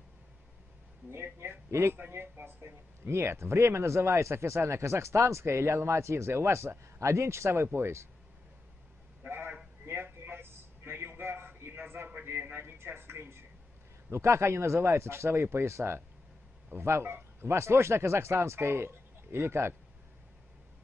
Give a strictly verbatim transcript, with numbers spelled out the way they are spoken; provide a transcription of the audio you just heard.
Нет, нет, Или- по Астане, по Астане. Нет, время называется официально казахстанское или алматинское. У вас один часовой пояс? Да, нет, у нас на югах и на западе на один час меньше. Ну как они называются, часовые пояса? Во- Восточно-казахстанское или как?